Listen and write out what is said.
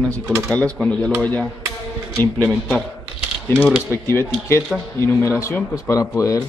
Y colocarlas cuando ya lo vaya a implementar. Tiene su respectiva etiqueta y numeración, pues para poder